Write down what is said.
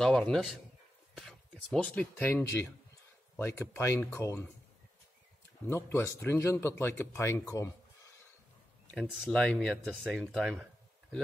Sourness. It's mostly tangy, like a pine cone. Not too astringent, but like a pine cone. And slimy at the same time.